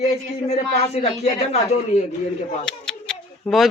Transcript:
ये इसकी मेरे पास ही रखी है, जगह जो नहीं है इनके पास। बहुत।